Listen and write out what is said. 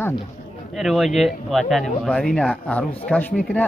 رواج وطن ما. بعد این عروس کش می‌کنه.